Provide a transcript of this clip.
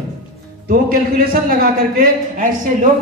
तो कैलकुलेशन लगा करके ऐसे लोग।